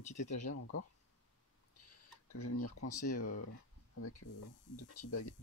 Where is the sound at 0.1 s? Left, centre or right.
Centre.